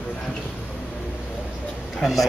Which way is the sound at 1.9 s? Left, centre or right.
Centre.